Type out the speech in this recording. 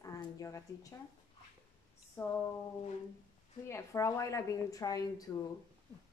And yoga teacher. So yeah, for a while I've been trying to